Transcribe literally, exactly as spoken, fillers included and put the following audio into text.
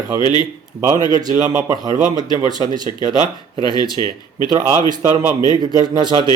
હવેલી, ભાવનગર જિલ્લામાં પણ હળવા મધ્યમ વરસાદની શક્યતા રહે છે. મિત્રો, આ વિસ્તારમાં મેઘગર્જના સાથે.